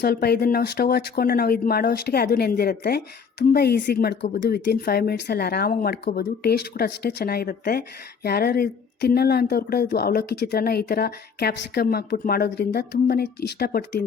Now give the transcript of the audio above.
ಸ್ವಲ್ಪ ಇದನ್ನು ನಾವು ಸ್ಟವ್ ಹಚ್ಕೊಂಡು ನಾವು ಇದು ಮಾಡೋ ಅಷ್ಟಿಗೆ ಅದು ನೆಂದಿರುತ್ತೆ. ತುಂಬ ಈಸಿಗೆ ಮಾಡ್ಕೋಬೋದು. ವಿತಿನ್ 5 ಮಿನಿಟ್ಸಲ್ಲಿ ಆರಾಮಾಗಿ ಮಾಡ್ಕೋಬೋದು. ಟೇಸ್ಟ್ ಕೂಡ ಅಷ್ಟೇ ಚೆನ್ನಾಗಿರುತ್ತೆ. ಯಾರ್ಯಾರು ತಿನ್ನಲ್ಲ ಅಂತವ್ರು ಕೂಡ ಇದು ಅವಲಕ್ಕಿ ಚಿತ್ರಾನ್ನ ಈ ಥರ ಕ್ಯಾಪ್ಸಿಕಮ್ ಹಾಕ್ಬಿಟ್ಟು ಮಾಡೋದ್ರಿಂದ ತುಂಬಾ ಇಷ್ಟಪಟ್ಟು.